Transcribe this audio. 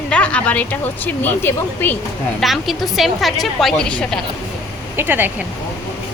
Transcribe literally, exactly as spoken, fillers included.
আবার এটা হচ্ছে মিন্ট এবং পিঙ্ক। হ্যাঁ। দাম কিন্তু সেম থাকছে পঁয়ত্রিশশো টাকা। এটা দেখেন।